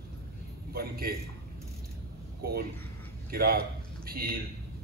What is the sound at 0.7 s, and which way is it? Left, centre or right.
Speech, right.